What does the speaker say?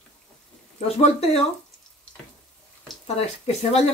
Los volteo para que se vayan.